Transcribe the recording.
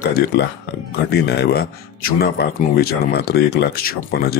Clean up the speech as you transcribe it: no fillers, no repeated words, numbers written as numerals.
જેટલા ઘટીને આવ્યા. જૂના પાકનું વેચાણ માત્ર 1,56,000.